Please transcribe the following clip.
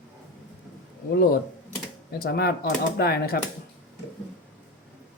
Overload มันสามารถ on off ได้นะครับ